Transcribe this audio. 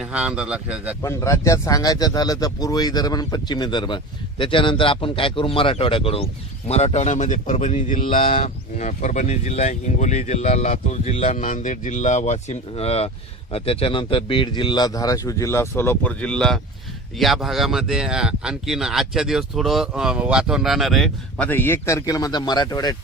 हा अंदाज लक्षात घ्या. पण राज्यात सांगायचं झालं तर पूर्व विदर्भ आणि पश्चिम विदर्भ. त्याच्यानंतर आपण काय करू, मराठवाड्याकडू. मराठवाड्यामध्ये परभणी जिल्हा, हिंगोली जिल्हा, लातूर जिल्हा, नांदेड जिल्हा, वाशिम, त्याच्यानंतर बीड जिल्हा, धाराशिव जिल्हा, सोलापूर जिल्हा या भागामध्ये आणखीन आजच्या दिवस थोडं वातावरण राहणार आहे. मात्र 1 तारखेला मात्र मराठवाड्यात.